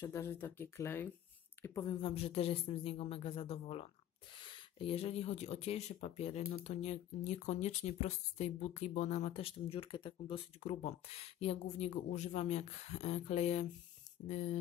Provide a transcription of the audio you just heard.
Sprzedaży taki klej i powiem Wam, że też jestem z niego mega zadowolona. Jeżeli chodzi o cieńsze papiery, no to niekoniecznie prosto z tej butli, bo ona ma też tą dziurkę taką dosyć grubą. Ja głównie go używam, jak kleję.